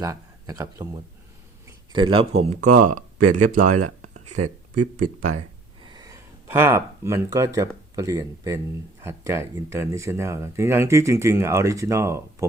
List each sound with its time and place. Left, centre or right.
0.0 s a man's voice: centre; by 3.0 s right
3.2 s speech: right
3.8 s a sound: right
5.0 s speech: right
5.4 s speech: centre